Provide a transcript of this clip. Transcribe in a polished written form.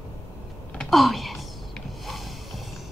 Oh yes.